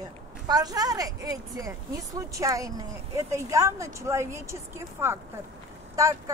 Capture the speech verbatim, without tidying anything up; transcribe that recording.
Пожары эти не случайные, это явно человеческий фактор, так как